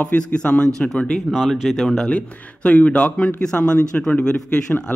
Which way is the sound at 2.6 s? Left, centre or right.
Left.